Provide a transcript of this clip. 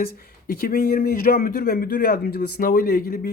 2020 İcra Müdür ve Müdür Yardımcılığı sınavı ile ilgili.